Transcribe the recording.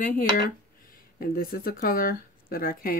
In here, and this is the color that I came.